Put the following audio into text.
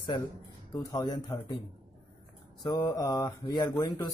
Excel 2013. So we are going to